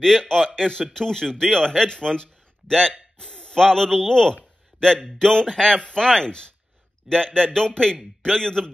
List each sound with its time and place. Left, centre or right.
0.2 s a man's voice: centre